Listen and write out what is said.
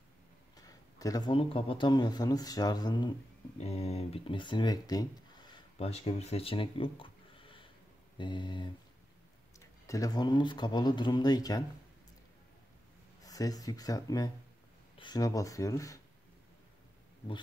Telefonu kapatamıyorsanız şarjının bitmesini bekleyin. Başka bir seçenek yok. Telefonumuz kapalı durumdayken ses yükseltme tuşuna basıyoruz. Bu